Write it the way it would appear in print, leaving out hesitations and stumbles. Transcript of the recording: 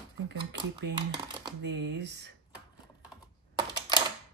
I think I'm keeping these.